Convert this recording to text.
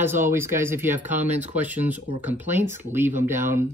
As always, guys, if you have comments, questions, or complaints, leave them down